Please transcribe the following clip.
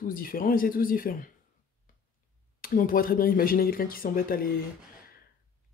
Tous différents et c'est tous différent. Mais on pourrait très bien imaginer quelqu'un qui s'embête à les.